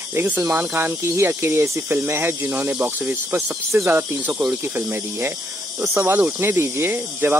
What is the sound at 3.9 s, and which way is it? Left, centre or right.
Speech, right.